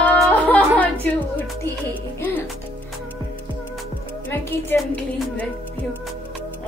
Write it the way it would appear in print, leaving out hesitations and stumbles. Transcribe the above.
झूठी। मैं kitchen clean रखती हूँ।